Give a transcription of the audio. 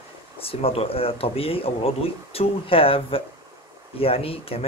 سماد طبيعي أو عضوي. To have يعني كمان.